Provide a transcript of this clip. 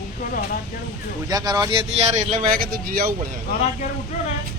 પૂજા કરવાની હતી યાર, એટલે મેં કીધું જી આવવું પડે. 11:30 ઉઠ્યો ને.